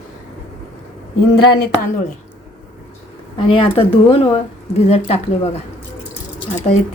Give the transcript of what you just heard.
इंद्रायणी तांदूळ आहे आणि आता धुवून भिजत टाकले बघा. आता हे.